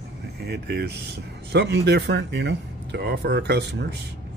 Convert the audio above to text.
It is something different, you know, to offer our customers.